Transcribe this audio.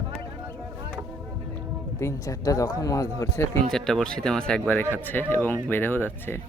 তিন চারটা যখন মাছ ধরছে, তিন চারটা বড়শিতে মাছ একবারে খাচ্ছে এবং বেড়েও যাচ্ছে।